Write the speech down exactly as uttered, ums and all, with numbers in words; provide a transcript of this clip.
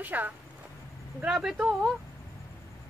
Siya. Grabe to, oh.